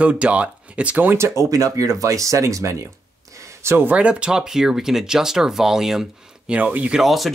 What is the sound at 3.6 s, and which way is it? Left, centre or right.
Speech, right.